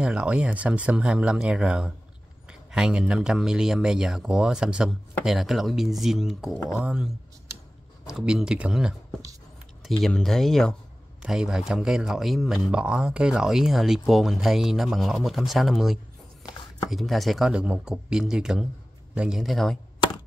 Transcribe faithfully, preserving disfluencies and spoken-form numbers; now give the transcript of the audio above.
Lỗi Samsung hai mươi lăm R hai nghìn năm trăm mi li am pe giờ của Samsung. Đây là cái lỗi pin zin của, của pin tiêu chuẩn nè. Thì giờ mình thế vô, thay vào trong cái lỗi, mình bỏ cái lỗi lipo, mình thay nó bằng lỗi một tám sáu năm mươi thì chúng ta sẽ có được một cục pin tiêu chuẩn, đơn giản thế thôi.